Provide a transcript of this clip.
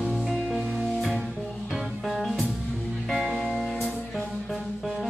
(no speech)